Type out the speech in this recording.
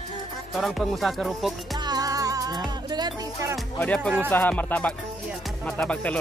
Seorang pengusaha kerupuk. Ya. Udah ganti sekarang. Oh, dia pengusaha martabak. Iya, martabak telur.